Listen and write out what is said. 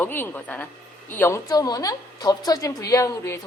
여기인 거잖아. 이 0.5는 겹쳐진 분량으로 해서.